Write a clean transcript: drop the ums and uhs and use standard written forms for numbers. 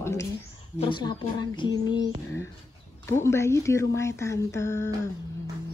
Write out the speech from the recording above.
Nggih. Terus laporan gini, "Bu, bayi di rumah tante."